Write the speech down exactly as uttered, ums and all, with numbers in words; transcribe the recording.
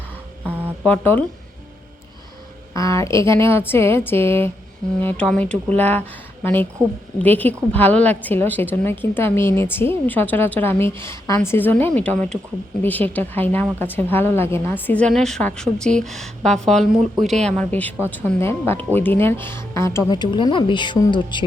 পটল। আর এখানে হচ্ছে যে টমেটোগুলা মানে খুব দেখে খুব ভালো লাগছিল, সেজন্যই কিন্তু আমি এনেছি। সচরাচর আমি আনসিজনে আমি টমেটো খুব বেশি একটা খাই না, আমার কাছে ভালো লাগে না। সিজনের শাকসবজি বা ফলমূল ওইটাই আমার বেশ পছন্দের, বাট ওই দিনের টমেটোগুলো না বেশ সুন্দর ছিল।